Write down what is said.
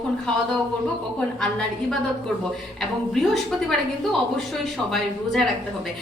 কখন খাওয়া দাওয়া করব, কখন আল্লাহর ইবাদত করব। এবং বৃহস্পতিবারে কিন্তু অবশ্যই সবাই রোজা রাখতে হবে।